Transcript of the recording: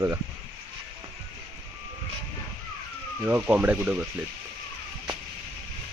बघा, हे बघा कोंबड्या कुठे बसलेत.